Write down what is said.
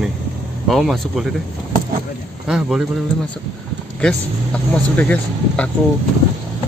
Nih. Oh, masuk boleh deh. Ah, boleh, boleh, boleh masuk. Guys, aku masuk deh, guys. Aku.